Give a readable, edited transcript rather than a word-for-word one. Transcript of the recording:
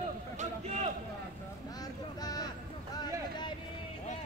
Largo, largo, David!